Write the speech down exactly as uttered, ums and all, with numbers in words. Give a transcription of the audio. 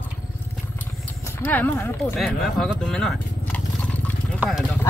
Ngay mà hẳn tụi. Mẹ, mẹ khỏi có tụi mẹ nói. Không phải đâu.